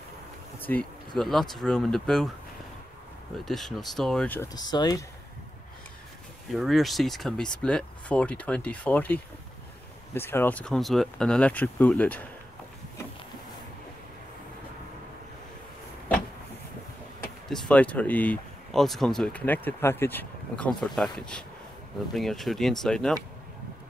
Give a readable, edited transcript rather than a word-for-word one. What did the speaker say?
You can see you've got lots of room in the boot with additional storage at the side. Your rear seats can be split 40-20-40. This car also comes with an electric boot lid. This 530e also comes with a connected package and comfort package. I'll bring you through the inside now.